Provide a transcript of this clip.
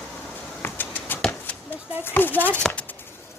Arkadaşlar, kızlar.